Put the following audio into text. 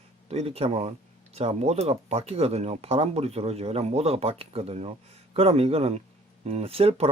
또 이렇게 하면 자, 모드가 바뀌거든요. 파란불이 들어오죠. 이러면 모드가 바뀌거든요. 그러면 이거는 셀프.